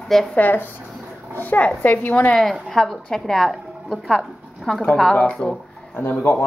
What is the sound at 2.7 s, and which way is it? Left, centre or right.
A woman's voice, centre.